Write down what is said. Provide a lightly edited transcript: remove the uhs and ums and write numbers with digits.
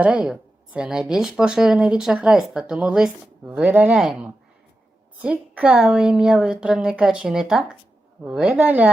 Це найбільш поширений від шахрайства, тому лист видаляємо. Цікаве ім'я відправника, чи не так? Видаляємо.